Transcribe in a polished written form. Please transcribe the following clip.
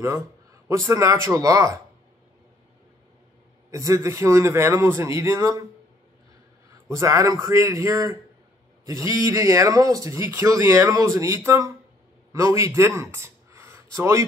You know? What's the natural law? Is it the killing of animals and eating them? Was Adam created here? Did he eat the animals? Did he kill the animals and eat them? No, he didn't. So all you